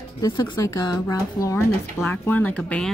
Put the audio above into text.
This looks like a Ralph Lauren, this black one, like a band.